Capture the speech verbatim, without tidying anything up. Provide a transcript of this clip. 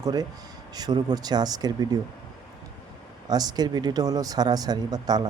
করে শুরু করছি আজকের ভিডিও। আজকের ভিডিওটা হলো ছাড়াছাড়ি বা তালাক।